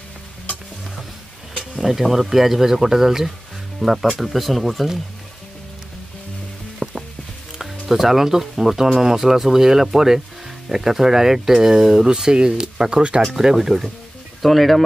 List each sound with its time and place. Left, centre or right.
1.5 s speech: centre
6.8 s music: right
7.8 s speech: centre
13.2 s speech: centre
14.4 s speech: centre